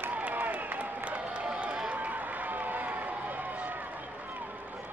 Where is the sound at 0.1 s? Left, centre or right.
Right.